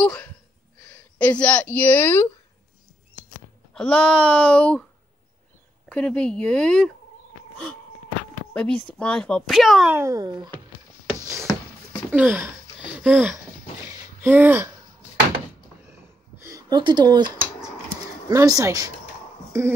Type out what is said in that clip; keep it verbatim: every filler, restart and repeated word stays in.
Is that you? Hello? Could it be you? Maybe it's my fault. Pew! Lock the doors. And I'm safe.